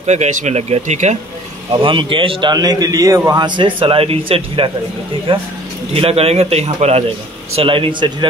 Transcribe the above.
Gas में लग गया, ठीक है। अब हम गैस डालने के लिए वहाँ से स्लाइडिंग से ढीला करेंगे, ठीक है। ढीला करेंगे तो यहाँ पर आ जाएगा, स्लाइडिंग से ढीला।